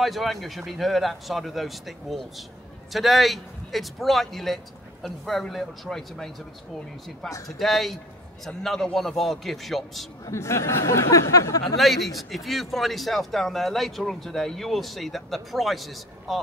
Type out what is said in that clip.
Cries of anguish have been heard outside of those thick walls. Today, it's brightly lit and very little trace remains of its former use. In fact, today, it's another one of our gift shops. And ladies, if you find yourself down there later on today, you will see that the prices are